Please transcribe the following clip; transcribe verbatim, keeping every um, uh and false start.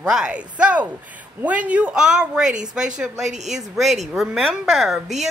Right. So when you are ready, Spaceship Lady is ready. Remember, V.